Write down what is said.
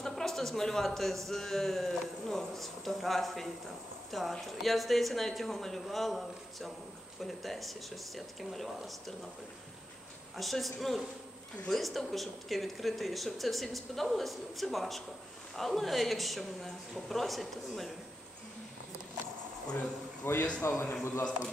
Можна просто змалювати ну, з фотографії, там, театр. Я, здається, навіть його малювала в цьому в політесі, щось я таке малювала з Тернополя. А щось, ну, виставку, щоб таке відкрити, і щоб це всім сподобалось, ну, це важко. Але якщо мене попросять, то намалюю. Оля, твоє ставлення, будь ласка.